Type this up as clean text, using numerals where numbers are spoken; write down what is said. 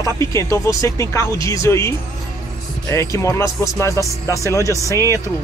Tá pequena. Então você que tem carro diesel aí, que mora nas proximidades da Ceilândia Centro,